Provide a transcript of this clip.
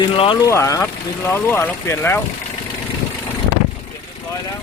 ซีลล้อรั่วนะครับซีลล้อรั่วเราเปลี่ยนแล้ว เราเปลี่ยนเรียบร้อยแล้ว